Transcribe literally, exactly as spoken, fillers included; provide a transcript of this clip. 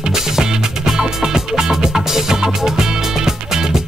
(no speech)